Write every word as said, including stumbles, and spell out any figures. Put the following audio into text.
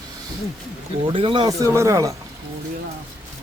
കോടികളുടെ ആസ്തിയുള്ള ഒരാളാ.